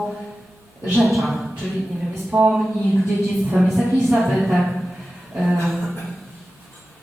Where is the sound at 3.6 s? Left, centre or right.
Centre.